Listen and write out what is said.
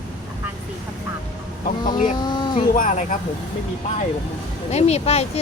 สะพานศรีคำสามค่ะ ต้องเรียกชื่อว่าอะไรครับ ผมไม่มีป้ายผม ไม่มีป้ายชื่อ